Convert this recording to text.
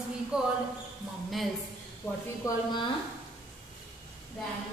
We call mammals. What we call ma? The